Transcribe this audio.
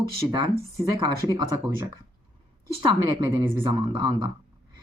Bu kişiden size karşı bir atak olacak. Hiç tahmin etmediğiniz bir zamanda, anda.